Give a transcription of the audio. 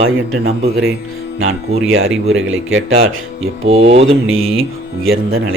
என்று நம்புகிறேன். நான் கூறிய அறிவுரைகளை கேட்டால் எப்போதும் நீ உயர்ந்த நிலை.